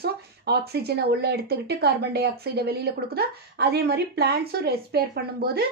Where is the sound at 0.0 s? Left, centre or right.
Right.